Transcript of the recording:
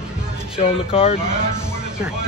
Show them the card.